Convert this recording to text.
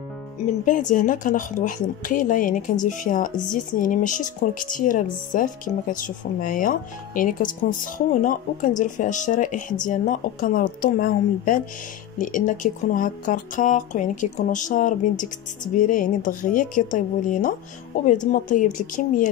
من بعد هنا كناخذ واحد المقيله، يعني كندير فيها الزيت، يعني ماشي تكون كثيرة بزاف كما كتشوفوا معايا، يعني كتكون سخونة، وكنديروا فيها الشرائح ديالنا وكنردوا معاهم البال لأن كيكونوا هكا رقاق، ويعني كيكونوا شاربين ديك التتبيله، يعني دغيا كيطيبوا لينا. وبعد ما طيبت الكمية.